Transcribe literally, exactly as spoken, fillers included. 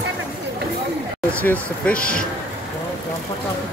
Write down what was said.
Here's the fish.